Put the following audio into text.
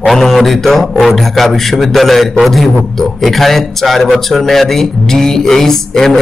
অনুমোদিত ও ঢাকা বিশ্ববিদ্যালয়ের অধিভুক্ত। এখানে 4 বছর মেয়াদী DHMS।